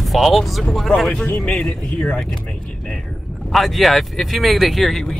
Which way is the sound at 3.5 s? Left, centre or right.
Centre.